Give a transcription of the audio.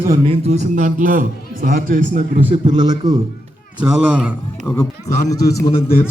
నేను చూసిన దాంట్లో సార్ చేసిన కృషి పిల్లలకు చాలా ఒక సార్ను చూసి మనం.